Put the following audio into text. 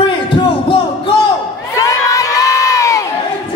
3, 2, 1, go! Say my name!